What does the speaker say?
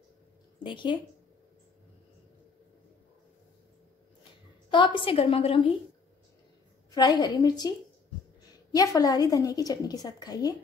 देखिए, तो आप इसे गर्मा गर्म ही फ्राई हरी मिर्ची या फलाहारी धनिया की चटनी के साथ खाइए।